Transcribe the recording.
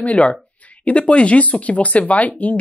Melhor. E depois disso que você vai